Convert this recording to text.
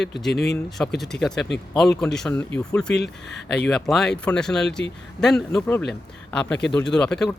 Genuine, সব কিছু ঠিক আছে, আপনি all condition you fulfilled, you applied for nationality, then no problem. আপনাকে ধৈর্য ধরে অপেক্ষা করতে।